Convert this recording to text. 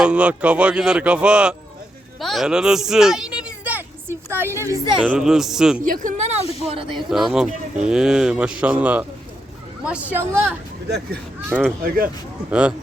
Maşallah, kafa gider kafa. Bak, Helal olsun. Siftah yine bizden. Siftah yine bizden. Helal olsun. Yakından aldık bu arada, yakından. Tamam. İyi maşallah. Maşallah. Bir dakika. Heh. Aga. Heh.